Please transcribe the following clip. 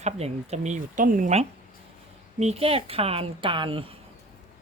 ครับอย่างจะมีอยู่ต้นหนึ่งมั้ง มีแก้คานการ